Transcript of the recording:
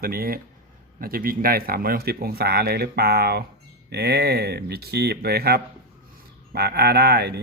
ตัวนี้ น่าจะวิ่งได้360องศาเลยหรือเปล่า เอ๊มีคีบเลยครับ ปากอ้าได้